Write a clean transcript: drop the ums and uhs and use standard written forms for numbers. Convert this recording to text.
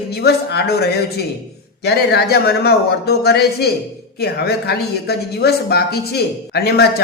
દિવસ આડો રહ્યો છે. ત્યારે રાજા મનમાં વર્તો કરે છે કે હવે ખાલી એક જ દિવસ બાકી છે અને માં.